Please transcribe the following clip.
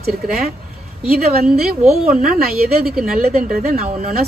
வச்சிருக்கிறேன். இதை வந்து ஒவ்வொன்றா நான் எது எதுக்கு நல்லதுன்றதை நான் ஒன்று ஒன்றா.